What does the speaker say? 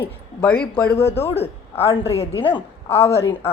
வழிபடுவதோடு அன்றைய தினம் அவரின்.